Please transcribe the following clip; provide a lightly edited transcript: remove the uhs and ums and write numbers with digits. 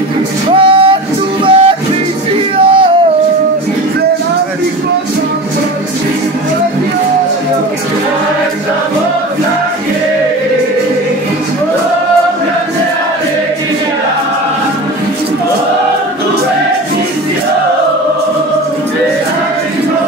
Por tu bendición, Seráfico San Francisco de Dios. Estamos aquí con grande alegría, por tu bendición, Seráfico.